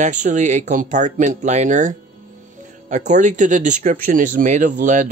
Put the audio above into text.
Actually a compartmentliner. According to the description, is made of lead